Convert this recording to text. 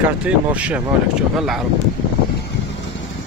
Quartier نور الشام، هاوليك تشوف غير العرب.